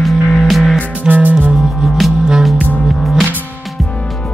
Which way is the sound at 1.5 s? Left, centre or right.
Centre.